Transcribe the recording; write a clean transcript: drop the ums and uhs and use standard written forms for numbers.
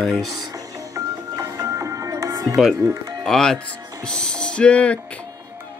Nice. But it's sick.